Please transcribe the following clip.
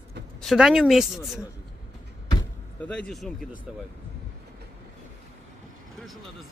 Сюда не вместится. Тогда иди сумки доставай. Крышу надо.